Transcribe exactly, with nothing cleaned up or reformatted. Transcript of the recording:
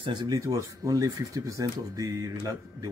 Sensibility was only fifty percent of the, the.